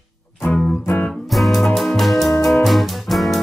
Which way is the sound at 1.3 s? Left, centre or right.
Centre.